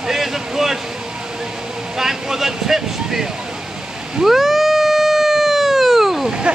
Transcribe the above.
It is, of course, time for the Tippspiel. Woo!